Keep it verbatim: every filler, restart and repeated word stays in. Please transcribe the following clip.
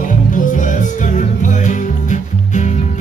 On those western plains.